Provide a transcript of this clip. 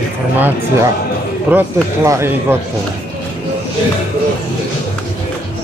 Informacija protekla i gotovo.